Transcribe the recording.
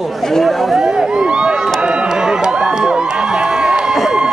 That was.